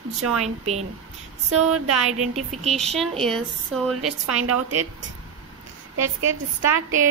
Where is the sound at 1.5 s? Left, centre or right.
Right.